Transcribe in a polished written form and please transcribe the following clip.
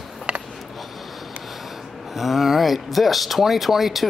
All right, this 2022